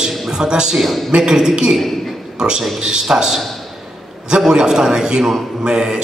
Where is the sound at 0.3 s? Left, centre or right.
Centre.